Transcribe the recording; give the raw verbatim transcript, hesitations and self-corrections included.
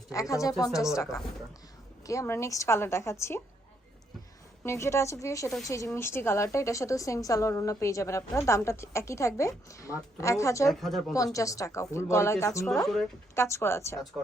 এক হাজার পঞ্চাশ টাকা। ওকে, আমরা নেক্সট কালার দেখাচ্ছি। নেক্সট যেটা আছে ভিউয়ার্স, সেটা হচ্ছে এই যে মিষ্টি কালারটা। এটার সাথেও সেম সালোয়ার ওড়না পেয়ে যাবেন আপনারা। দামটা একই থাকবে, এক হাজার পঞ্চাশ টাকা। ওকে, গলায় কাজ করা কাজ করা আছে। কাজ করা।